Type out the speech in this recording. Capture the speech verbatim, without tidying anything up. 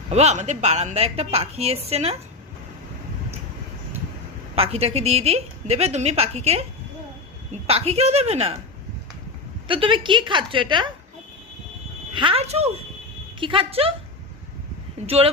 বাবা, আমাদের বারান্দায় একটা পাখি এসছে না? পাখিটাকে দিয়ে দিই। দেবে তুমি পাখিকে? পাখিকেও দেবে না? তো তুমি কি খাচ্ছ এটা? হাঁচু। কি খাচ্ছ? জোরে।